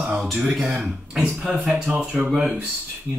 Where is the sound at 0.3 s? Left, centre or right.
Centre.